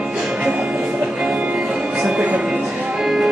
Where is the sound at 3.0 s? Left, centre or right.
Centre.